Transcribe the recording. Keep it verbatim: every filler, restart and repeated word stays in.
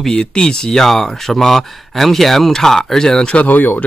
比 D 级啊什么 M P M 差，而且呢车头有这。